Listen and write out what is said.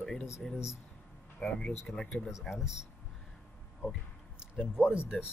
So it is parameters collected as Alice. Okay, then what is this?